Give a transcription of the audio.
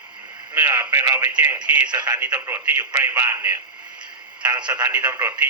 เมื่อเราไปแจ้งที่สถานีตำรวจที่อยู่ใกล้บ้านเนี่ย ทางสถานีตำรวจที่